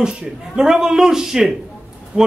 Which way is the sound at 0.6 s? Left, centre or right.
Centre.